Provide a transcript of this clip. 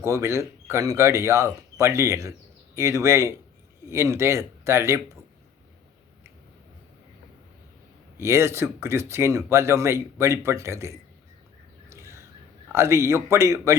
கோவில் கண்காடியா பள்ளியில். இதுவே இன்றைய தலைப்பு. இயேசு கிறிஸ்துவின் வல்லமை வெளிப்பட்டது. அது எப்படி?